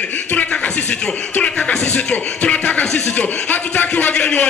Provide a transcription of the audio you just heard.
Tunataka sisi tu, tunataka sisi tu, tunataka sisi tu, hatutaki wageni wa.